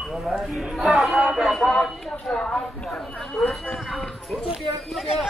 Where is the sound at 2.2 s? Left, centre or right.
Centre.